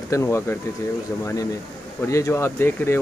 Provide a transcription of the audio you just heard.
बर्तन हुआ करते थे उस ज़माने में। और ये जो आप देख रहे हो।